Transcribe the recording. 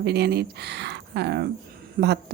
বিরিয়ানির ভাত।